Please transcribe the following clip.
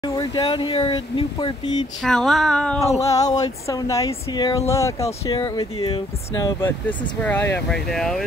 We're down here at Newport Beach. Hello. Hello, it's so nice here. Look, I'll share it with you. The snow, but this is where I am right now.